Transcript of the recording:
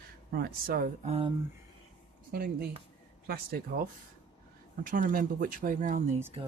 Right, so pulling the plastic off. I'm trying to remember which way round these go.